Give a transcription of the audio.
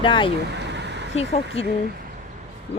ได้อยู่ ที่เขากิน